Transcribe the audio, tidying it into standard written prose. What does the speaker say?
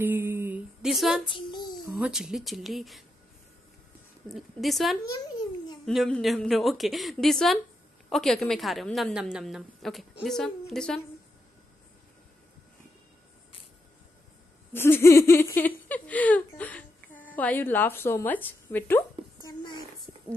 This one? Oh, chilli chilli. This one? Num num no. Okay. This one? Okay, मैं खा रही हूँ। Num num num num. Okay. This one? This one? Why you laugh so much, Bittu?